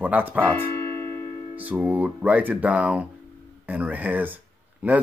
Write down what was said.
For that part. So write it down and rehearse. Let's.